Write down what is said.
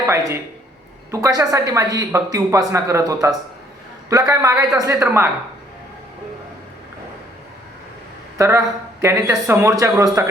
पाहिजे? तू कशासाठी माझी भक्ती उपासना करत होतास? तुला काय मागायचं असले तर माग. तर त्याने त्या समोरच्या गृहस्थाकडे.